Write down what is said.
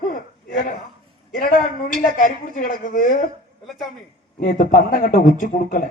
என்னடா நுனியில கறி பிடிச்சு கிடக்குது? வெள்ளச்சாமி. நேத்து பந்தங்கட்ட குச்சி கொடுக்கல.